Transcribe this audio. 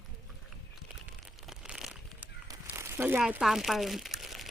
ถ้ายายตามไป